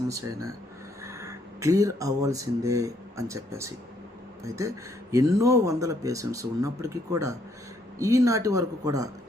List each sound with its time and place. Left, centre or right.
0.1 s speech: centre